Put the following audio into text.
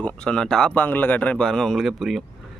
So நான் top ஆங்கிளில் காட்டுறேன் பாருங்கள், உங்களுக்கே புரியும்.